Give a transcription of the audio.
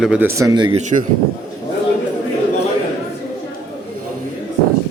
Bedesten diye geçiyor.